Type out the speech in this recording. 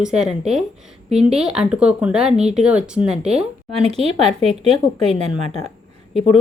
చూసారంటే పిండి అంటుకోకుండా నీట్గా వచ్చిందంటే మనకి పర్ఫెక్ట్గా కుక్ అయిందనమాట. ఇప్పుడు.